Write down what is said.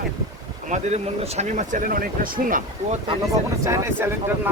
আমাদের মনে করেন শামীমার চ্যানেল অনেকটা সুনাম, আমরা কখনো চাই না চ্যানেলটার নাম।